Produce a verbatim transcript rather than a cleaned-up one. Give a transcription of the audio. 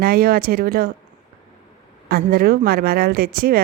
ఉన్నాయో ఆ చెరువులో. అందరూ మరమరాలు తెచ్చి.